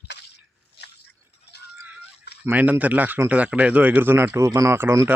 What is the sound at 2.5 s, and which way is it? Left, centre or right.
Speech, right.